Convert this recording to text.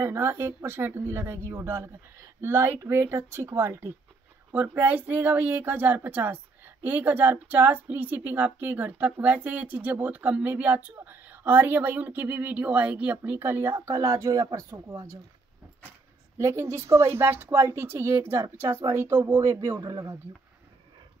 है ना, 1% नहीं लगेगी वो डाल कर। लाइट वेट, अच्छी क्वालिटी। और प्राइस रहेगा भाई 1050, 1050, फ्री शिपिंग आपके घर तक। वैसे ये चीज़ें बहुत कम में भी आ रही है भाई, उनकी भी वीडियो आएगी अपनी, कल आ जाओ या परसों को आ जाओ। लेकिन जिसको भाई बेस्ट क्वालिटी चाहिए 1050 वाली, तो वो वे भी ऑर्डर लगा दियो।